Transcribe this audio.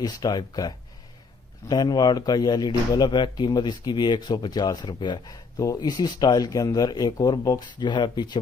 इस टाइप का है। 10 वाट का ये LED bulb है, कीमत इसकी भी 150 रुपये है। तो इसी स्टाइल के अंदर एक और बॉक्स जो है पीछे।